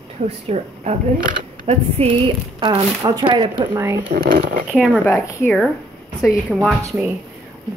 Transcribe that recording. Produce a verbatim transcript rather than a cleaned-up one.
Toaster oven. Let's see, um, I'll try to put my camera back here so you can watch me.